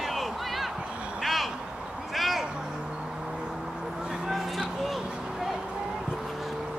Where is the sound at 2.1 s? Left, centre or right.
Centre.